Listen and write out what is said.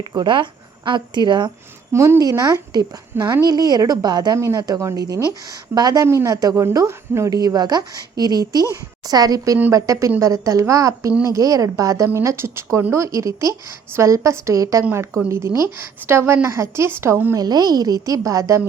ಕೂಡ ಆಗ್ತೀರಾ. ಮುಂದಿನ ಟಿಪ್, ನಾನಿಲ್ಲಿ 2 ಬಾದಾಮಿನ ತೊಗೊಂಡಿದ್ದೀನಿ. ಬಾದಾಮಿನ ತಗೊಂಡು ನೋಡಿ, ಇವಾಗ ಈ ರೀತಿ ಸ್ಯಾರಿ ಪಿನ್, ಬಟ್ಟೆ ಪಿನ್ ಬರುತ್ತಲ್ವ, ಆ ಪಿನ್ನಿಗೆ 2 ಬಾದಾಮಿನ ಚುಚ್ಕೊಂಡು ಈ ರೀತಿ ಸ್ವಲ್ಪ ಸ್ಟ್ರೇಟಾಗಿ ಮಾಡ್ಕೊಂಡಿದ್ದೀನಿ. ಸ್ಟವನ್ನು ಹಚ್ಚಿ ಸ್ಟವ್ ಮೇಲೆ ಈ ರೀತಿ ಬಾದಾಮಿ.